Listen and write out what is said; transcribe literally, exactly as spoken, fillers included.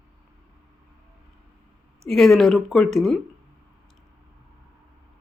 ಈಗ ಇದನ್ನು ರುಬ್ಕೊಳ್ತೀನಿ.